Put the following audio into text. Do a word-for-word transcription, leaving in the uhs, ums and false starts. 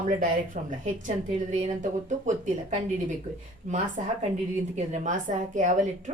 Direct formula. H ಅಂತ ಹೇಳಿದ್ರೆ ಏನಂತ ಗೊತ್ತು? ಗೊತ್ತಿಲ್ಲ, ಕಂಡುಹಿಡಿಬೇಕು. ಮಾಸಹ ಕಂಡುಹಿಡಿ ಅಂತ ಕೇಳಿದ್ರೆ ಮಾಸಹಕ್ಕೆ ಯಾವ ಲೆಟ್ರು?